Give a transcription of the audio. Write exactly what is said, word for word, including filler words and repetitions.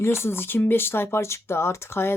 Biliyorsunuz iki bin beş Type R çıktı. Artık hayal.